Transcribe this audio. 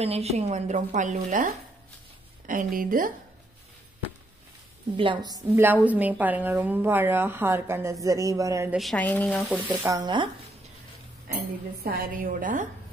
Finishing வந்துடும் பல்லுல. And இது பிளவுஸ்மே பாருங்க, ரொம்ப அழகாக இருக்கு. அந்த ஜரி வர அந்த ஷைனிங்காக கொடுத்துருக்காங்க. அண்ட் இது சாரியோட.